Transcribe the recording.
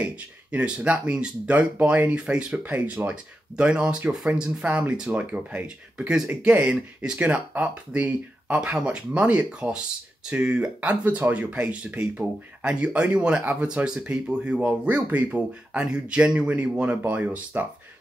You know, so that means don't buy any Facebook page likes. Don't ask your friends and family to like your page, because again, it's going to up how much money it costs to advertise your page to people, and you only want to advertise to people who are real people and who genuinely want to buy your stuff.